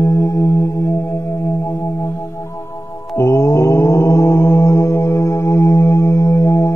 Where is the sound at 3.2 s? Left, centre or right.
Left.